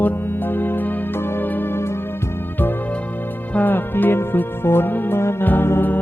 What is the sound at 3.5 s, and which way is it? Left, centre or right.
Music, left.